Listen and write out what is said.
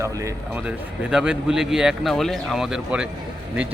তাহলে আমাদের ভেদাভেদ ভুলে গিয়ে এক না হলে আমাদের পরে।